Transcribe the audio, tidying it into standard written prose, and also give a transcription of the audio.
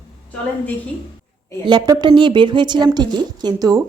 চলেন দেখি। ল্যাপটপটা নিয়ে বের হয়েছিলাম ঠিকই, কিন্তু